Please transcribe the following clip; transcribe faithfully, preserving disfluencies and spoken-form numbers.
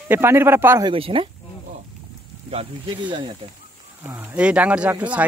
এই পানীৰ পৰা পাৰ হৈ গৈছে নে? গা ধুইছে কি জানি ইয়াতে। এই ডাঙৰ জাকটো চাই।